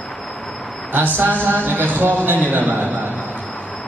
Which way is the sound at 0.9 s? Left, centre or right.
Right.